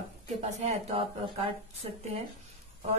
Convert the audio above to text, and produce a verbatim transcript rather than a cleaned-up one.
आपके पास है तो आप काट सकते हैं। और।